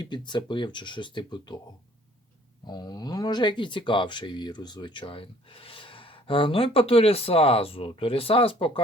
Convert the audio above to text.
Підцепив чи щось типу того. О, ну, може, який цікавший вірус, звичайно. Ну і по Турісазу. Турісаз поки.